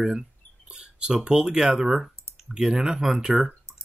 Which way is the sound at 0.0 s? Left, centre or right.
Centre.